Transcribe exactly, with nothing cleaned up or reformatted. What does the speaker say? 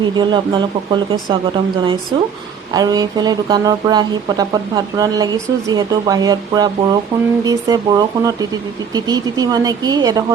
ভিডিঅ'লৈ আপোনালোক সকলোকে স্বাগতম জনাইছোঁ। আৰু এইফালে দোকানৰ পৰা আহি পটাপট ভাত বনাব লাগিছোঁ, যিহেতু বাহিৰত পূৰা বৰষুণ দিছে। বৰষুণত তিতি তিতি তিতি তিতি মানে কি এডোখৰ।